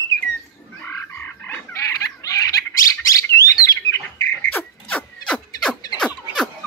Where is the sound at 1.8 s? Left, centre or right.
Left.